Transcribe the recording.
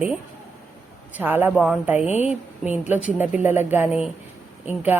చాలా బాగుంటాయి. మీ ఇంట్లో చిన్నపిల్లలకు కానీ ఇంకా.